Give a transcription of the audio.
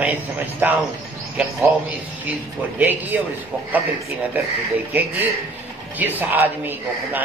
मैं समझता हूँ कि कौम इस चीज़ को लेगी और इसको कब्र की नज़र से देखेगी। जिस आदमी को खुदा।